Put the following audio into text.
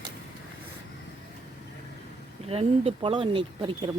ரெண்டு பழம் இன்னைக்கு பறிக்கிறோம்.